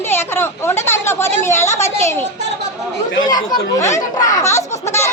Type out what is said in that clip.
ఎకరం ఉండే దాంట్లో పోతే మేము ఎలా బతికేమి? పాస్ పుస్తకాలు.